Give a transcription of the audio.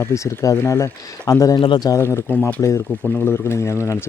Office இருக்குது. அதனால அந்த லைனில் தான் ஜாதகம் இருக்கும், மாப்பிள்ளை இருக்கும், பொண்ணுங்களும் இருக்கும் நீங்கள் நினச்சி.